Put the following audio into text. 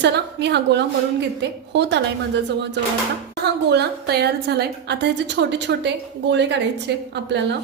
चला मी हा गोळा मळून घेते. होत आलाय माझा जवळजवळ आता. हा गोळा तयार झालाय. आता ह्याचे छोटे छोटे गोळे काढायचे आपल्याला.